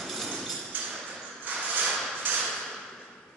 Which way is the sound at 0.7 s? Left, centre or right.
Right.